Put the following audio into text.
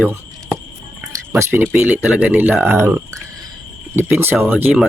Mas pinipili talaga nila ang depensa o agimat.